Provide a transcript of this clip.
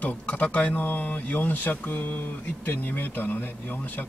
と片替えの4尺 1.2 メーターのね4尺。